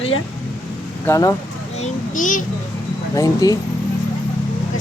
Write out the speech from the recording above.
Gano? 90. 90?